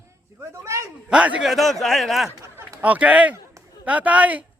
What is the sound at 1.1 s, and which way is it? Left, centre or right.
Speech, centre.